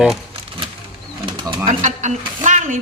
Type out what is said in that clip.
มันเข้ามา อันล่างนี่